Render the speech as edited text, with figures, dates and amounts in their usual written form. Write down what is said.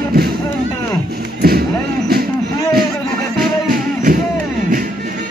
Presente la institución educativa inicial.